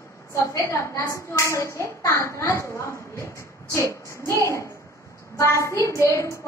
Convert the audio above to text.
સફેદ રંગના શું જોવા મળે છે? તાંતણા જોવા મળે છે. નિર્ણય: વાસી બ્રેડ.